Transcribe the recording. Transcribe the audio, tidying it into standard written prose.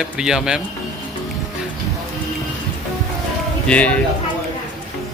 प्रिया ma'am, ये।